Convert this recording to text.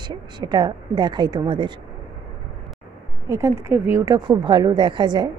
সেটা দেখাই তোমাদের। এখান থেকে ভিউটা খুব ভালো দেখা যায়।